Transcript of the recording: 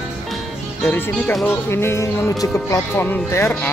Dari sini kalau ini menuju ke platform TRA.